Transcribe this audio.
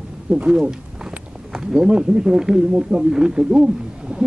סופיות. זה אומר שמי שרוצה ללמוד כתב עברי קדום.